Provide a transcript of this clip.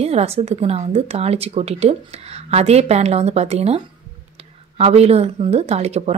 ரசத்துக்கு நான் வந்து தாளித்து கொட்டிட்டு அதே பேனில் வந்து பார்த்திங்கன்னா அவையிலும் வந்து தாளிக்க போகிறேன்.